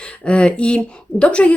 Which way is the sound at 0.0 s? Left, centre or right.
Left.